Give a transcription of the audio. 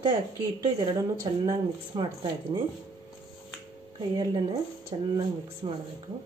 ಮತ್ತು ಅಕ್ಕಿ ಹಿಟ್ಟು ಇದೆರಡನ್ನೂ ಚೆನ್ನಾಗಿ ಮಿಕ್ಸ್ ಮಾಡ್ತಾಯಿದ್ದೀನಿ. ಕೈಯಲ್ಲೇ ಚೆನ್ನಾಗಿ ಮಿಕ್ಸ್ ಮಾಡಬೇಕು.